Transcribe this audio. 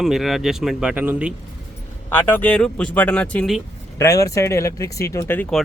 Mirror adjustment button ఉంది. Auto gear, push button వచ్చింది. Driver side electric seat ఉంటుంది.